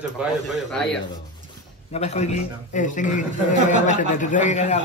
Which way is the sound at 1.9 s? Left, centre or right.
Centre.